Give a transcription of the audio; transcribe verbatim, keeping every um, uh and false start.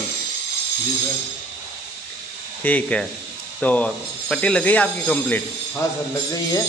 जी sir. ठीक है, तो पट्टी लग गई आपकी कंप्लीट? हाँ सर, लग गई है।